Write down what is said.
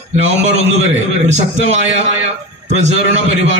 November 1 വരെ ഒരു ശക്തമായ പ്രചാരണ പരിപാടി.